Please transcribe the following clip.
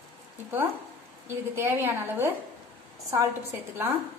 இப்போ இதுக்கு தேவையான அளவு சால்ட்டு சேர்த்துக்கலாம்.